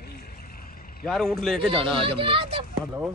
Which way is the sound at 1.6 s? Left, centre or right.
Centre.